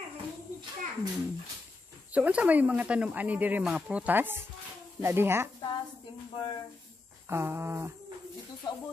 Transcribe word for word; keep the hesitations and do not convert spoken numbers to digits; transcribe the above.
Hmm. So unsa may mga tanom ani diri, mga prutas na diha? Tas timber. Ah. Dito sa ubos.